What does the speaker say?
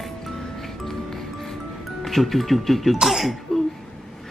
Chu chu chu chu chu chu.